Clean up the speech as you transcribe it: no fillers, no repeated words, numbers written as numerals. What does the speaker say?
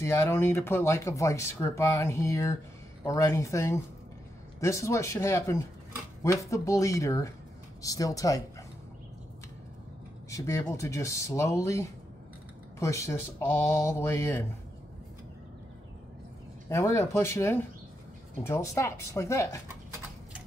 See, I don't need to put like a vice grip on here or anything. This is what should happen with the bleeder still tight. Should be able to just slowly push this all the way in. And we're going to push it in until it stops like that.